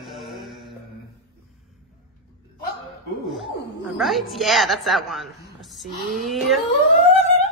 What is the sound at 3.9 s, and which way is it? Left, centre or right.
A woman's voice, centre.